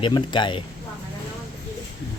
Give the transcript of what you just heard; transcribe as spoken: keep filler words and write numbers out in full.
เดี๋ยวมันไกล วางมาแล้วนอนตะกี้.